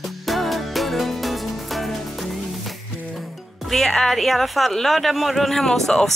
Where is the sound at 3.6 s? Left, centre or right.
Centre.